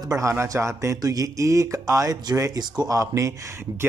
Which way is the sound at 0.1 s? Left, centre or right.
Right.